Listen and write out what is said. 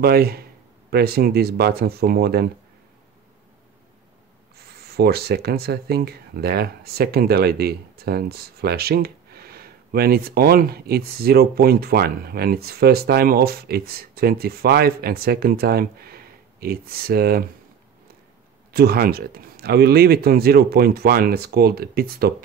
By pressing this button for more than 4 seconds, I think, there, second LED turns flashing. When it's on, it's 0.1. When it's first time off, it's 25, and second time it's 200. I will leave it on 0.1. It's called a pit stop.